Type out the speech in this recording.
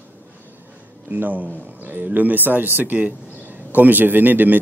Non, le message, c'est que, comme je venais de me